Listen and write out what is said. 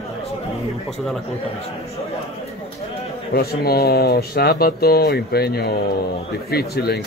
Non posso dare la colpa a nessuno. Prossimo sabato, impegno difficile in